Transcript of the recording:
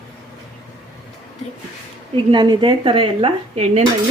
ಈಗ ನಾನು ಇದೇ ಥರ ಎಲ್ಲ ಎಣ್ಣೆಯಲ್ಲಿ.